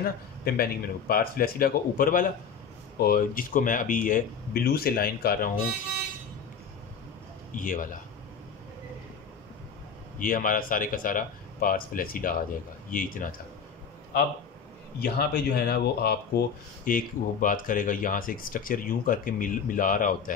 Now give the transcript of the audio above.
ना, टिम्पेनिक में पार्स फ्लैसिडा को ऊपर वाला, और जिसको मैं अभी ये ब्लू से लाइन कर रहा हूँ ये वाला, ये हमारा सारे का सारा पार्स फ्लैसिडा आ जाएगा। ये इतना था। अब यहाँ पे जो है ना वो आपको एक वो बात करेगा, यहाँ से एक स्ट्रक्चर यूँ करके मिला रहा होता है।